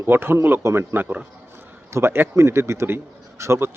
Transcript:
গঠনমূলক কমেন্ট না করা, অথবা 1 মিনিটের ভিতরেই সর্বোচ্চ।